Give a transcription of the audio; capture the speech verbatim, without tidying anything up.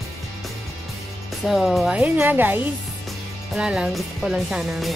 So, ayun nga guys. Wala lang, gusto ko lang sanang